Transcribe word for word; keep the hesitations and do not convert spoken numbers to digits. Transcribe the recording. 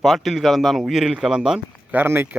பாட்டில் கலந்தான், உயிரில் கலந்தான், கருணை.